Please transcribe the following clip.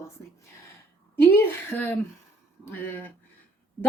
Класний. І